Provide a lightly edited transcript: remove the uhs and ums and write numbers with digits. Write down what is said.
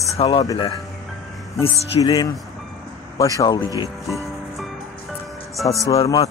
Sala bilə. Niskilim baş aldı getdi. Saçlarıma.